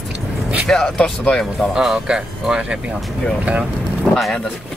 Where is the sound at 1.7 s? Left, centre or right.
Centre.